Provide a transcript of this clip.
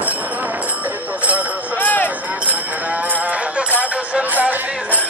येतो साधू संतासी झगडा. येतो साधू संतासी.